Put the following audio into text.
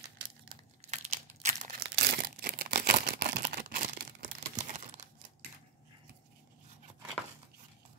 (no speech)